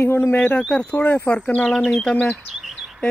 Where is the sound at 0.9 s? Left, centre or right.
Left.